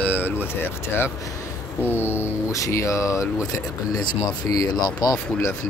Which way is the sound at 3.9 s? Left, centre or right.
Left.